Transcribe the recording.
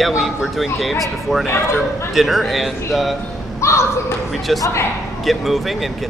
Yeah, we're doing games before and after dinner, and we just get moving and get